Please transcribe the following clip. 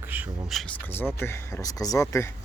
Що вам ще сказати, розказати?